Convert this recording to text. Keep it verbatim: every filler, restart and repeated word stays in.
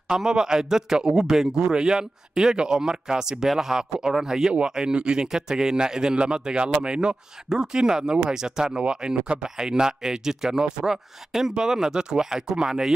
Amaba ay dadka ugu beenguurayaan, iyaga oo markaasi beelaha ku odhanhaya: "Waa aynu idinka tegaynaa, idinlama dagaalamayno, dhulkiina aad nagu haysataanna waa aynu ka baxaynaa ee jidka noo fura." In badanna dadku waxay ku macneeyeen.